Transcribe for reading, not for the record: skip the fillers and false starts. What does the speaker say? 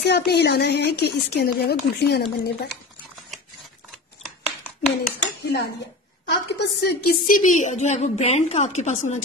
इसे आपने हिलाना है कि इसके अंदर जो है वो गुठलियाँ ना बनने पाए। मैंने इसको हिला लिया। आपके पास किसी भी जो है वो ब्रांड का आपके पास होना।